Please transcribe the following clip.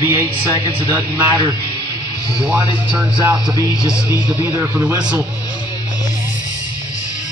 Be 8 seconds, it doesn't matter what it turns out to be, just need to be there for the whistle.